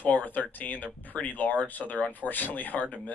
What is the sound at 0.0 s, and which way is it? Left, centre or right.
Speech, left.